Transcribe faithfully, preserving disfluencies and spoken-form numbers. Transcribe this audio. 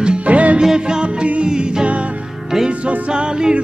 Qué vieja pilla me hizo salir.